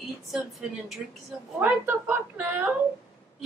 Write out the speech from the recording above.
Eat something and drink something. Right the fuck now?